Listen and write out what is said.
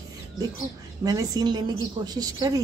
देखो, मैंने सीन लेने की कोशिश करी।